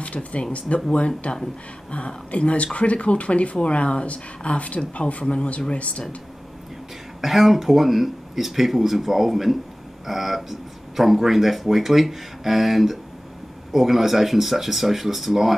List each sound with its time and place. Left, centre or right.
0.0 s speech: left
7.2 s speech: centre